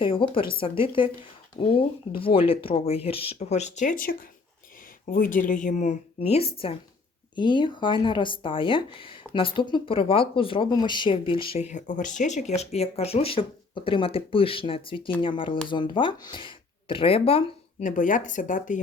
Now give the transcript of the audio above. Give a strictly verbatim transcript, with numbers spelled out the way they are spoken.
Його пересадити у дволітровий горщичок. Виділю йому місце і хай наростає. Наступну перевалку зробимо ще в більший горщичок. Я ж як кажу, щоб отримати пишне цвітіння Марлезон два, треба не боятися дати йому.